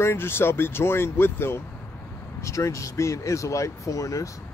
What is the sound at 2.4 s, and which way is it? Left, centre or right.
Speech, left.